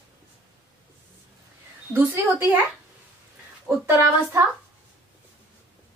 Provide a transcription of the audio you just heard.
दूसरी होती है उत्तरावस्था।